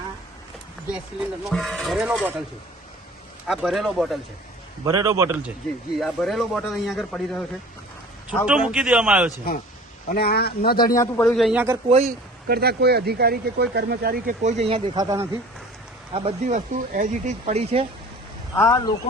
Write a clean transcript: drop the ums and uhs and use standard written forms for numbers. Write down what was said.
Gas સિલિન્ડરનો ભરેલો bottle છે. આ ભરેલો બોટલ છે. ભરેલો બોટલ છે. જી, આ ભરેલો બોટલ અહીંયા આગળ પડી રહ્યો છે. છૂટો મૂકી દેવામાં આવ્યો છે. હા, અને આ ન ધણિયાતું પડ્યું છે. અહીંયા આગળ કોઈ કરતા કોઈ અધિકારી કે કોઈ કર્મચારી કે કોઈ જ અહીંયા દેખાતા નથી. આ બધી વસ્તુ as it is પડી છે. આ લોકો.